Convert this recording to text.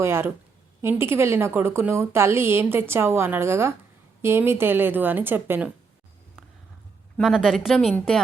పోయారు. ఇంటికి వెళ్ళిన కొడుకును తల్లి ఏం తెచ్చావు అని అడగగా ఏమీ తేలేదు అని చెప్పెను. మన దరిద్రం ఇంతే.